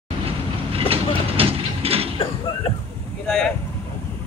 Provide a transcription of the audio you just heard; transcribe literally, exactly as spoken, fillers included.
Kita ya.